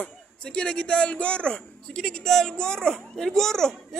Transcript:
Se quiere quitar el gorro, se quiere quitar el gorro, el gorro.